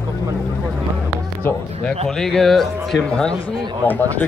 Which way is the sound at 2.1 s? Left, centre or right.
Centre.